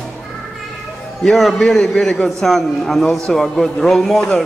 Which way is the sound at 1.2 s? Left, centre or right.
Centre.